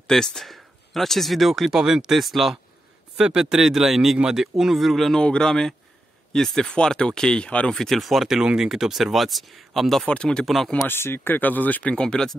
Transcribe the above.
Test. În acest videoclip avem test la FP3 de la Enigma de 1,9 grame. Este foarte ok, are un fitil foarte lung din câte observați. Am dat foarte multe până acum și cred că ați văzut și prin compilație.